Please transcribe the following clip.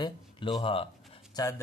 লোহা। 4।